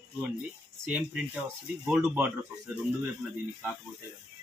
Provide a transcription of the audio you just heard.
చూడండి, సేమ్ ప్రింటే వస్తుంది, gold borders వస్తుంది రెండు వైపులా దీనికి. కాకపోతే.